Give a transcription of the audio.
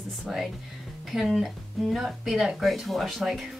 The suede can not be that great to wash, like